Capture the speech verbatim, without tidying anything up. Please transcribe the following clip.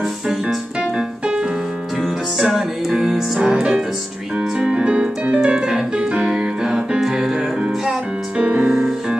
Feet to the sunny side of the street. Can you hear the pitter pat?